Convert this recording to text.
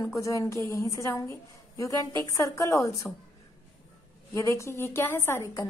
को ज्वाइन किया, यहीं से जाऊंगी। You can take circle also. ये देखिए ये क्या है, सारे।